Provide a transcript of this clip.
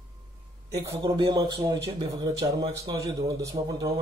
એક ફકરો 2 માર્ક્સનો હોય છે, બે ફકરા 4 માર્ક્સનો હોય છે. ધોરણ 10માં પણ 3.